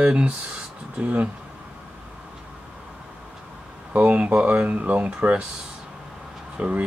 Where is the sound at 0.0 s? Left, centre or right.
Right.